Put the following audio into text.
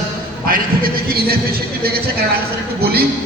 বাইরে থেকে দেখি ইনএফিসিয়েন্ট লেগেছে, কারণ আমি স্যার একটু বলি।